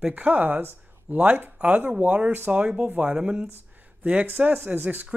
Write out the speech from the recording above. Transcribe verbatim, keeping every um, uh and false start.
Because, like other water-soluble vitamins, the excess is excreted.